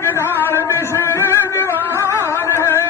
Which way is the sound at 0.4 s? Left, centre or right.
Left.